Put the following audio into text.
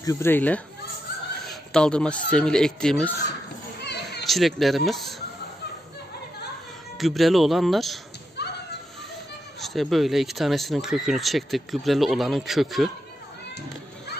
Gübreyle daldırma sistemiyle ektiğimiz çileklerimiz, gübreli olanlar işte böyle, iki tanesinin kökünü çektik. Gübreli olanın kökü.